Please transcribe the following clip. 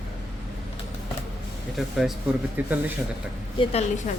এটার প্রাইস পড়বে 43,000 টাকা। 43,000।